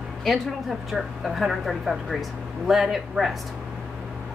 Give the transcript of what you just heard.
Internal temperature of 135 degrees. Let it rest.